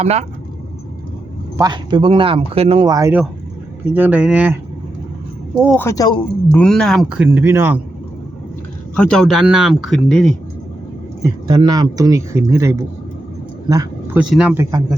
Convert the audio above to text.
ำนะ ไปเบิ่งน้ำเขื่อนหนองหวายดู เป็นจั่งใดแน่ โอ้ เขาเจ้าดุนน้ำขึ้นพี่น้อง เขาเจ้าดันน้ำขึ้นเด้นี่ นี่ ดันน้ำตรงนี้ขึ้นคือใดบุ นะ เพื่อสินำไปการเก